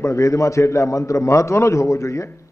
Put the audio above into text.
પણ વેદમાં છે એટલે આ મંત્ર મહત્વનો જ હોવો જોઈએ.